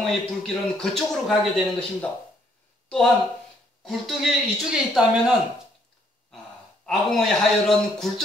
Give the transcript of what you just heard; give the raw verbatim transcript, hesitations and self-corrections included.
불길은 그쪽으로 가게 되는 것입니다. 또한 굴뚝이 이쪽에 있다면은 아궁의 하열은 굴뚝.